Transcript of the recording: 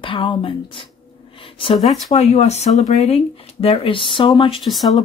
Empowerment. So that's why you are celebrating. There is so much to celebrate.